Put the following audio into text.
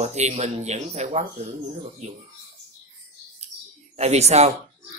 Thì mình vẫn phải quán tưởng những cái vật dụng. Tại vì sao?